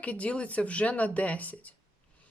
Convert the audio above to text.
Яке ділиться вже на 10.